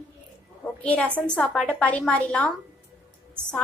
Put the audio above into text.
Okay, ரசம் சாப்பாடு பரிமாறிடலாம்.